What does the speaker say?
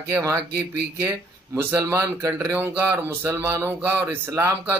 के वहाँ की पी के मुसलमान कंट्रियों का और मुसलमानों का और इस्लाम का।